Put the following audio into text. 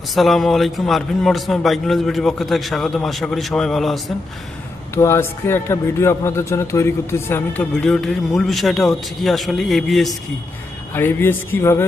আসসালামু আলাইকুম, Arfin motors bike knowledge বিডির পক্ষ থেকে স্বাগতম। আশা করি সবাই ভালো আছেন। তো আজকে একটা ভিডিও আপনাদের জন্য তৈরি করতেছি আমি। তো ভিডিওটির মূল বিষয়টা হচ্ছে কি, আসলে এবিএস কি আর এবিএস কীভাবে